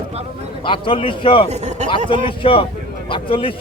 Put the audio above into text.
4500, 4500, 4500।